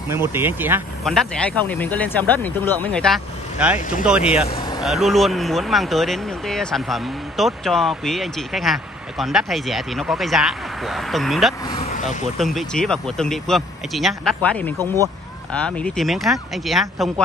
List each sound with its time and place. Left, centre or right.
0.1 s speech: centre
4.6 s vehicle: centre
4.8 s speech: centre
11.6 s speech: centre
12.4 s speech: centre